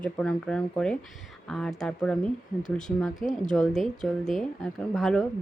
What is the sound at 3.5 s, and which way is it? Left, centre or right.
Speech, centre.